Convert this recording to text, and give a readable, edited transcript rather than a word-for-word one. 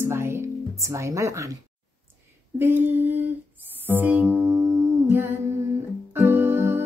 2 zweimal an. Will singen.